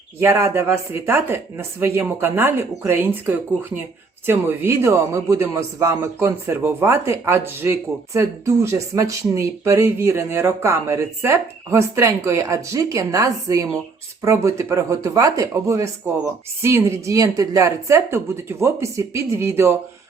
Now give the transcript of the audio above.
Я рада вас вітати на своєму каналі Української кухні. В цьому відео ми будемо з вами консервувати аджику. Це дуже смачний, перевірений роками рецепт гостренької аджики на зиму. Спробуйте приготувати обов'язково. Всі інгредієнти для рецепту будуть в описі під відео.